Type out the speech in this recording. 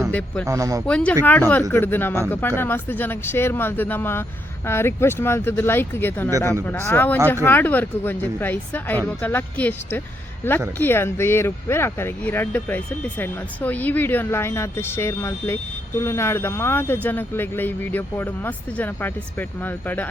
ದೆಪ್ಪು. ನಮ್ಮ ಒಂಜಿ hard work ಹಿಡ್ದು ನಮಕ್ ಪಂಡ ಮಸ್ತ್ ಜನಕ್ಕೆ ಶೇರ್ ಮಲ್ತು, ನಮ್ಮ ರಿಕ್ವೆಸ್ಟ್ ಮಲ್ತದ್ದು ಲೈಕ್ ಗೆ ತೊನಡ. ಆ ಒಂಜಿ ಹಾರ್ಡ್ ವರ್ಕ್ ಒಂಜಿ ಪ್ರೈಸ್, ಐಡ್ ಬೊಕ ಲಕ್ಕಿ ಎಷ್ಟು ಲಕ್ಕಿ ಅಂತ ಏರುಪ್ಪೇರ್ ಆಕರೆಗೆ ಈ ರಡ್ಡ್ ಪ್ರೈಸ್ ಡಿಸೈಡ್ ಮಲ್ತ್. ಸೊ ಈ ವಿಡಿಯೋ ಲೈನ್ ಆತ ಶೇರ್ ಮಲ್ಪ್ಲೆ. ತುಳುನಾಡದ ಮಾತ ಜನಕ್ಲೆಗ್ಲ ಈ ವಿಡಿಯೋ ಪೋಡು, ಮಸ್ತ್ ಜನ ಪಾರ್ಟಿಸಿಪೇಟ್ ಮಲ್ಪಡು.